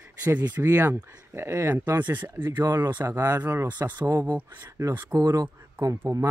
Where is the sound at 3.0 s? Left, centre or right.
Right.